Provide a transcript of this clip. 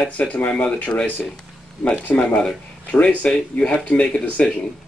Said to my mother, Terese, you have to make a decision.